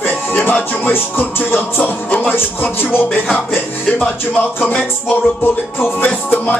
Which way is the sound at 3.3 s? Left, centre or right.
Left.